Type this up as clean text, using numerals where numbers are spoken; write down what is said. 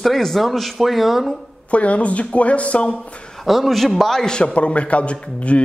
3 anos foi anos de correção, anos de baixa para o mercado de